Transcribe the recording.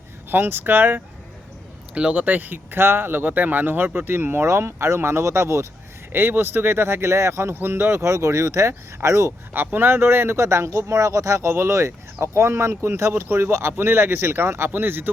সংস্কাৰ, লগতে শিক্ষা, লগতে মানুহৰ প্ৰতি মৰম আৰু মানৱতাবোধ, এই বস্তুকেইটা থাকিলে এখন সুন্দৰ ঘৰ গঢ়ি উঠে। আৰু আপোনাৰ দৰে এনেকুৱা ডাংকোপ মৰা কথা ক'বলৈ অকণমান কুণ্ঠাবোধ কৰিব আপুনি লাগিছিল, কাৰণ আপুনি যিটো।